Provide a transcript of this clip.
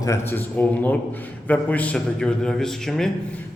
Təchiz olunub və bu hissədə gördüyünüz kimi.